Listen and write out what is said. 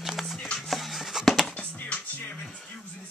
Spirit sharing his views and his.